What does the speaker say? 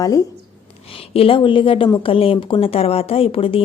ఇలా ఉల్లిగడ్డ ముక్కల్ని వేంపుకున్న తర్వాత ఇప్పుడు.